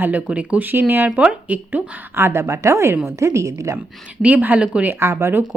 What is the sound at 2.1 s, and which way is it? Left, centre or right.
A woman's voice, right.